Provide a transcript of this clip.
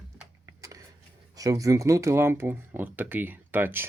Щоб ввімкнути лампу, от такий тач.